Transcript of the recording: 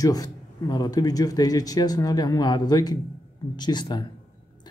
جفت، مراتب جفت اینجا چی هستن؟ حالی همون عددهایی که چیستن.